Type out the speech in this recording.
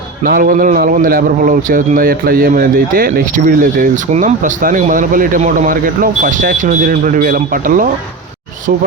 400, 450 రూపాయల వరకు చేరుతుందా, ఎట్లా ఏమనేది అయితే నెక్స్ట్ వీడియోలో అయితే తెలుసుకుందాం. ప్రస్తుతానికి మదనపల్లి టమోటా మార్కెట్లో ఫస్ట్ యాక్షన్ జరిగినటువంటి వేలం పాటల్లో సూపర్.